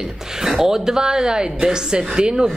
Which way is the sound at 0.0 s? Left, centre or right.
Centre.